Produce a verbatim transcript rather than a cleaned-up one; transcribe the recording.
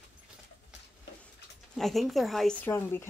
I think they're high strung because